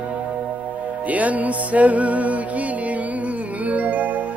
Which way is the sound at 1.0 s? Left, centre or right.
Right.